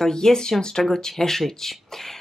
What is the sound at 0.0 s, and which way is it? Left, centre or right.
Speech, centre.